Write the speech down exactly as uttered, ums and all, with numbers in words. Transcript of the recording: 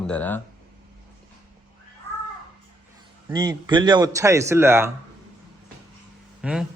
되네. 니 벨리하고 차에 있을래? 응?